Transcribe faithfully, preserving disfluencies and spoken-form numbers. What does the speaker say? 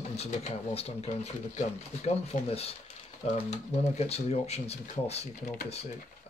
Something to look at whilst I'm going through the gumph. The gumph on this, um, when I get to the options and costs, you can obviously